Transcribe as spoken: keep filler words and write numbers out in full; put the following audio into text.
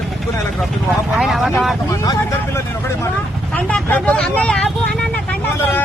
ముగ్గురు నెలకు రప్పు నువ్వు ఆపు. ఆయన అబద్ధం ఆడుతున్నాడు. నాకు ఇద్దరు పిల్లలు, నేను ఒకటే మాట. కండక్టర్ అన్నయ్య ఆపు అని అన్న కండక్టర్.